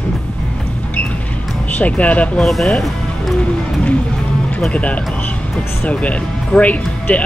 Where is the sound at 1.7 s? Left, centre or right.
Left.